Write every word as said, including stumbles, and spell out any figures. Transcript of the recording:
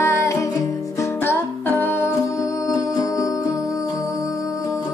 Oh, oh.